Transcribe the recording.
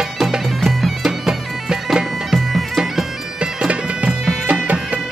(no speech)